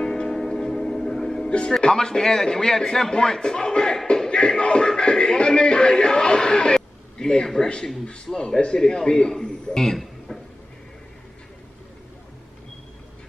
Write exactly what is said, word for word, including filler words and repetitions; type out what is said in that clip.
How much we had that game? We had ten points. Game over, baby. Damn, bro, that shit moves slow. That shit is big. In.